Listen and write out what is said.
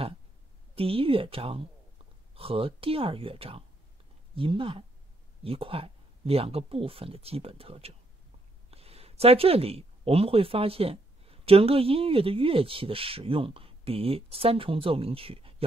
看第一乐章和第二乐章，一慢一快两个部分的基本特征。在这里我们会发现，整个音乐的乐器的使用比三重奏鸣曲要。